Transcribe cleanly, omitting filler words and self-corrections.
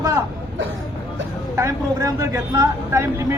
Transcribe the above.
Time programme जर घेतला, time limit.